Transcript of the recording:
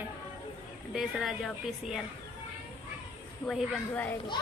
Deshraj official, वही बंधुआ है।